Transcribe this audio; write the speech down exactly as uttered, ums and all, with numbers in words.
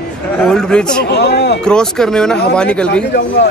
Old bridge cross करने में ना हवा निकल गई।